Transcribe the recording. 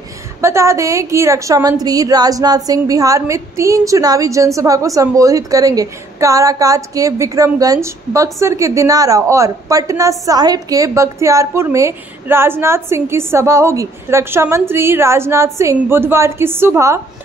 बता दें कि रक्षा मंत्री राजनाथ सिंह बिहार में 3 चुनावी जनसभा को संबोधित करेंगे। काराकाट के विक्रमगंज, बक्सर के दिनारा और पटना साहिब के बख्तियारपुर में राजनाथ सिंह की सभा होगी। रक्षा मंत्री राजनाथ सिंह बुधवार की सुबह